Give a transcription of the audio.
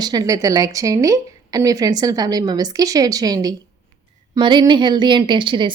నచ్చినట్లయితే లైక్ చేయండి and me friends and family మెంబర్స్కి షేర్ చేయండి. మరిన్ని healthy and tasty.